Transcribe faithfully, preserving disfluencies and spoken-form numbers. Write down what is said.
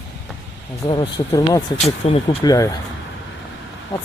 А зараз чотирнадцять ніхто не купляє. А.